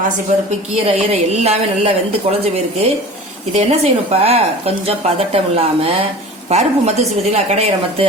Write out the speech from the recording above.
பாசிப்பருப்பு, கீரை கீரை எல்லாமே நல்லா வெந்து குழஞ்சு போயிருக்கு. இதை என்ன செய்யணும்ப்பா, கொஞ்சம் பதட்டம் இல்லாமல் பருப்பு மத்து பார்த்தீங்களா, கடையிற மத்து.